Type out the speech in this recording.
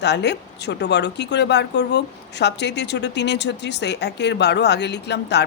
তাহলে ছোট বড় কী করে বার করব? সবচাইতে ছোট 3-এর 36, তাই 1-এর 12 আগে লিখলাম, তার।